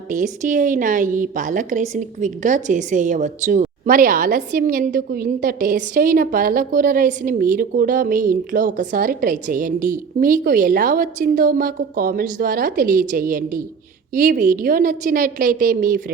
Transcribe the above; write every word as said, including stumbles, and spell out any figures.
Tasty అయిన ఈ పాలక్ రైస్ని క్విక్గా చేసేయవచ్చు. మరి ఆలస్యం ఎందుకు? ఇంత టేస్ట్ అయిన పాలకూర రైస్ని మీరు కూడా మీ ఇంట్లో ఒకసారి ట్రై చేయండి. మీకు ఎలా వచ్చిందో మాకు కామెంట్స్ ద్వారా తెలియచేయండి. ఈ వీడియో నచ్చినట్లయితే మీ.